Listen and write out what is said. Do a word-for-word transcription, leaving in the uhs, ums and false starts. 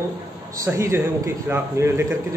सही जो है उनके खिलाफ निर्णय लेकर के।